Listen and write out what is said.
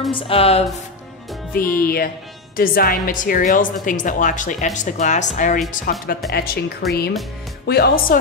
Of the design materials, the things that will actually etch the glass, I already talked about the etching cream. We also